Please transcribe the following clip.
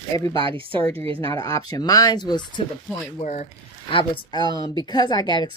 Everybody's surgery is not an option. Mine's was to the point where I was, because I got